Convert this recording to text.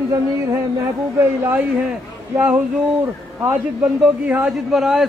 ज़मीर हैं, महबूब इलाही हैं। या हुजूर हाजित बंदों की हाजित बराए।